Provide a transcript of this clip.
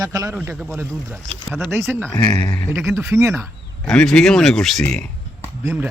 Colour, ওইটাকে বলে দুধরাজ। সাদা দিয়েছেন না? হ্যাঁ। এটা কিন্তু ফিঙে না। আমি ফিঙে মনে করছি। ভীমরাজ।